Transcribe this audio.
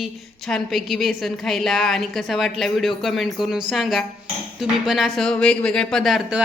छानपैकी बेसन खायला. आणि कसा वाटला व्हिडिओ कमेंट करून सांगा. तुम्ही पण असं वेगवेगळे पदार्थ.